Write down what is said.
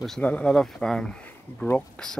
There's a lot of rocks.